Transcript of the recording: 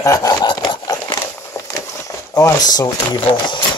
Oh, I'm so evil.